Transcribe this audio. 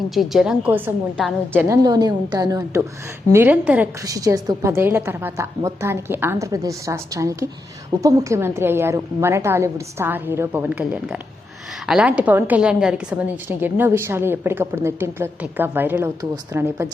జనం కోసం ఉంటాను, జనంలోనే ఉంటాను అంటూ నిరంతర కృషి చేస్తూ 10 ఏళ్ల తర్వాత మొత్తానికి ఆంధ్రప్రదేశ్ రాష్ట్రానికి ఉప ముఖ్యమంత్రి అయ్యారు మన టాలీవుడ్ స్టార్ హీరో పవన్ కళ్యాణ్ గారు. అలాంటి పవన్ కళ్యాణ్ గారికి సంబంధించిన ఎన్నో విషయాలు ఎప్పటికప్పుడు నెట్టింట్లో తెగ వైరల్ అవుతూ వస్తున్న నేపథ్యం.